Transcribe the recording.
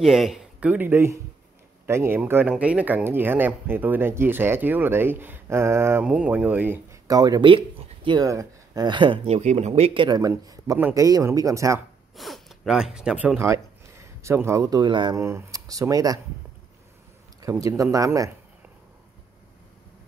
Về cứ đi đi trải nghiệm coi đăng ký nó cần cái gì hả anh em. Thì tôi đang chia sẻ chủ yếu là để muốn mọi người coi rồi biết, chứ nhiều khi mình không biết cái rồi mình bấm đăng ký mình không biết làm sao. Rồi nhập số điện thoại. Số điện thoại của tôi là số mấy ta? 0988 nè.